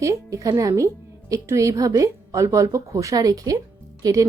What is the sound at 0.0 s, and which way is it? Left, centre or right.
Speech, right.